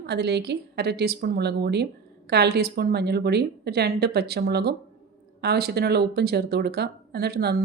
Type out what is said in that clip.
അതിലേക്ക് 1/2 ടീസ്പൂൺ മുളക് പൊടിയും 1/4 ടീസ്പൂൺ മഞ്ഞൾപ്പൊടിയും 2 പച്ചമുളകും ആവശ്യത്തിനുള്ള ഉപ്പും ചേർത്ത് കൊടുക്കാം. എന്നിട്ട് നന്നായി.